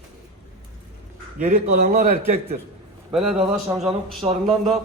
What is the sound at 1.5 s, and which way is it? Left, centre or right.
Speech, right.